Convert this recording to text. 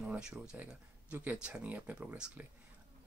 होना शुरू हो जाएगा, जो कि अच्छा नहीं है अपने प्रोग्रेस के लिए।